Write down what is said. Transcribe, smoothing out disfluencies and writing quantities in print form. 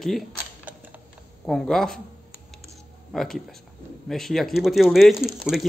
Aqui, com o garfo. Aqui, pessoal. Mexi aqui, botei o leite